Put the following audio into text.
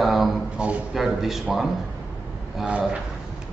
I'll go to this one.